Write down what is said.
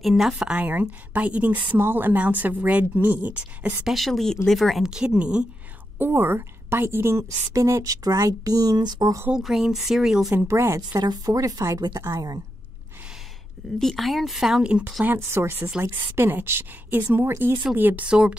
Enough iron by eating small amounts of red meat, especially liver and kidney, or by eating spinach, dried beans, or whole grain cereals and breads that are fortified with iron. The iron found in plant sources like spinach is more easily absorbed.